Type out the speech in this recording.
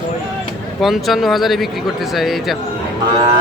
55,000-এ বিক্রি করতে চাই এইটা।